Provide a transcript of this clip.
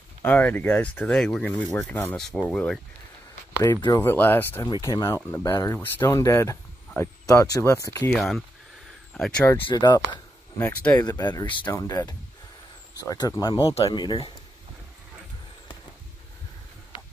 Alrighty guys, today we're going to be working on this four-wheeler. Babe drove it last time we came out and the battery was stone dead. I thought she left the key on. I charged it up. Next day the battery's stone dead. So I took my multimeter.